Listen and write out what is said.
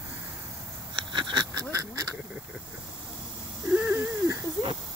What? Is he?